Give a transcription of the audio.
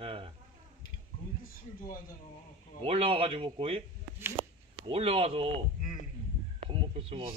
예. 거기도 술 좋아하잖아. 몰래 와가지고 먹고, 이? 몰래 와서 밥 먹고 있으면.